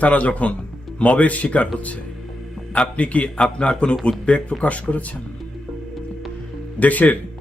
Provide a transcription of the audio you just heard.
তারা যখন মবের শিকার হচ্ছে, আপনি কি আপনার কোনো উদ্বেগ প্রকাশ করেছেন? দেশের